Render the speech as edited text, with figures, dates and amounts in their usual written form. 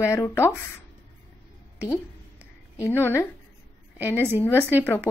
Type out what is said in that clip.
Square root of t. இன்னொன்று n is inversely.